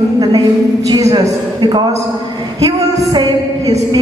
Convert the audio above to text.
The name Jesus, because he will save his people.